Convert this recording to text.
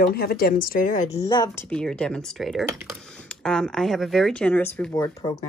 Don't have a demonstrator, I'd love to be your demonstrator. I have a very generous reward program.